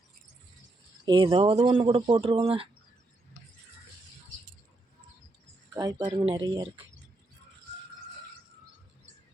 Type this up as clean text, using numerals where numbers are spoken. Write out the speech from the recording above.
ஏதாவது ஒன்று கூட போட்டுருவோங்க. காய் பாருங்கள், நிறைய இருக்குது.